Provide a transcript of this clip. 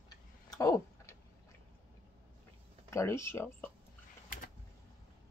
Oh, delicioso.